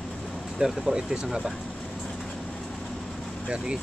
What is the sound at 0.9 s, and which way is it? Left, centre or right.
Speech, centre.